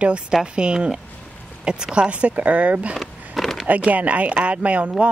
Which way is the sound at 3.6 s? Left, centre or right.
Right.